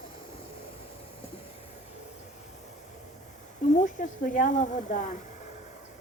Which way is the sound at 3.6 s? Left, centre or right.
Left.